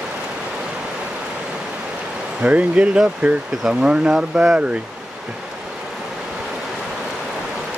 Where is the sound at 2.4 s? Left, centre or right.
Right.